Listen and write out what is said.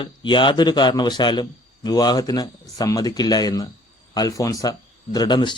യാതൊരു കാരണവശാലും വിവാഹത്തിന് സമ്മതിക്കില്ല എന്ന് അൽഫോൻസ ദൃഢനിശ്ചയിച്ചു.